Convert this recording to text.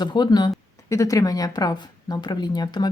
Завгодно від отримання прав на управління автомобілем.